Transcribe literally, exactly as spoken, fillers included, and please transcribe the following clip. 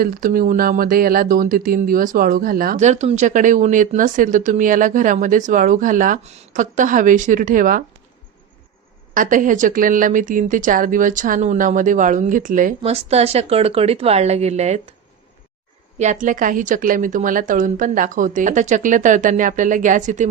तर तुम्ही उन्हामध्ये याला दोन ते तीन दिवस वाळू घाला. जर तुमच्याकडे ऊन येत नसेल तर तुम्ही याला घरामध्येच वाळू घाला, फक्त हवेशीर ठेवा. आता ह्या चकल्यांना मी तीन ते चार दिवस छान उन्हामध्ये वाळून घेतले. मस्त अशा कडकडीत वाळल्या गेल्या आहेत. यातल्या काही चकल्या मी तुम्हाला तळून पण दाखवते. आता चकल्या तळताना आपल्याला गॅस इथे.